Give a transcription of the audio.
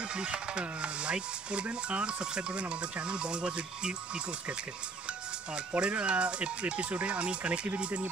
Please like করবেন আর subscribe করবেন আমাদের চ্যানেল বঙ্গবাজ ইকোস্কেপকে। আর পরের এপিসোডে আমি কানেক্টিভিটিটা নিয়ে।